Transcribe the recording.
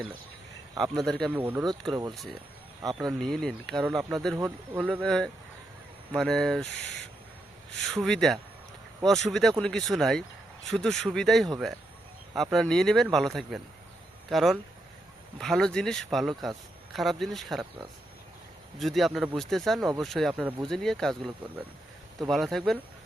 আপনাদেরকে আমি অনুরোধ করে বলছি, আপনারা নিয়ে নিন, কারণ আপনাদের হলো মানে সুবিধা, অসুবিধা কোনো কিছু নাই, শুধু সুবিধাই হবে। আপনারা নিয়ে নেবেন, ভালো থাকবেন। কারণ ভালো জিনিস ভালো কাজ, খারাপ জিনিস খারাপ কাজ। যদি আপনারা বুঝতে চান অবশ্যই আপনারা বুঝে নিয়ে কাজগুলো করবেন। তো ভালো থাকবেন।